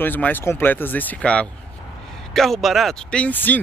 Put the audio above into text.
Mais completas desse carro. Carro barato? Tem sim.